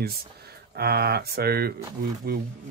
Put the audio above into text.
So we'll